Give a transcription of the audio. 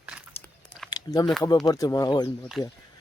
તમને ખબર પડશે મારા અવાજમાં અત્યારે.